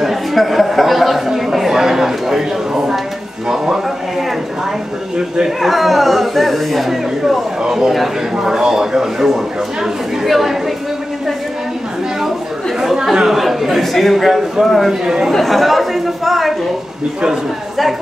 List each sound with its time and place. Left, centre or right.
0.0 s a sound: centre
3.4 s music: centre
5.6 s a man's voice: centre
7.6 s a man's voice: centre
12.8 s chatter: centre
13.1 s a man's voice: centre
14.9 s a man's voice: centre
15.3 s speech: centre